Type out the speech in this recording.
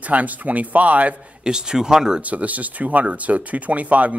Times 25 is 200. So this is 200. So 225